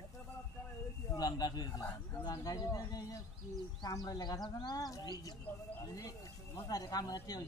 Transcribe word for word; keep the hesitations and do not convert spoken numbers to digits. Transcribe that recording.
পুরান গাছ হয়েছে। পুরান গাছ চামড়া লেখা থাকে না, মশারে কামড়াচ্ছে।